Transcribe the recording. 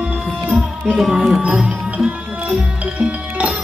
ไม่เป็นไรหรอกครับ